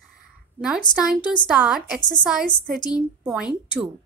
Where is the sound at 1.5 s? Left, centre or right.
Centre.